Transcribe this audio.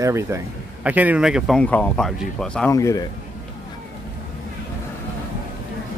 Everything. I can't even make a phone call on 5G Plus. I don't get it.